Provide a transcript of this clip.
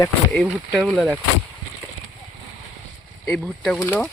দেখো এই ভুট্টাগুলো, দেখো এই ভুট্টাগুলো।